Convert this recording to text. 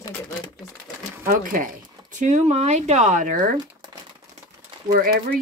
Okay. To my daughter, wherever